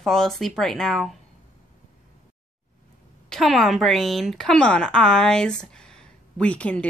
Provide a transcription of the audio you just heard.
Fall asleep right now. Come on, brain. Come on, eyes. We can do.